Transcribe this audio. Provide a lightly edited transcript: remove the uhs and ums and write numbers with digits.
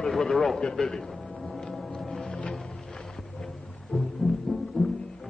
With the rope, get busy.